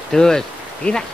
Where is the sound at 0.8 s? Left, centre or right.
Left.